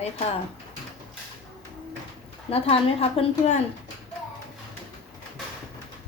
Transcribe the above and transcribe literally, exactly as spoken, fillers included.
ค่ะ น่าทานไหมคะเพื่อนๆ